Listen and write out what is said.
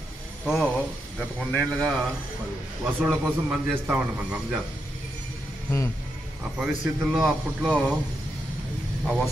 So గత కొన్నేళ్లుగా వసూళ్ల కోసం పనిచేస్తూ ఉన్నాం మన రంజాన్. ఆ పరిస్థితుల్లో అప్పట్లో ఆ.